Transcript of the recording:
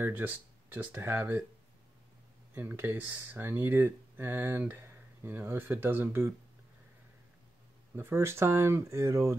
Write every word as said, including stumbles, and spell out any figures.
Just just to have it in case I need it, and you know, if it doesn't boot the first time, it'll